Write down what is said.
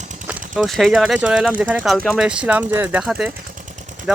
তো সেই জায়গাটায় চলে এলাম যেখানে কালকে আমরা এসেছিলাম যে দেখাতে।